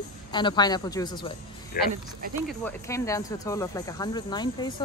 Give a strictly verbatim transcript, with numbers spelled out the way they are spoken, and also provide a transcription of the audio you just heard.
And a pineapple juice as well. Yeah. And it, I think it, it came down to a total of like a hundred nine pesos.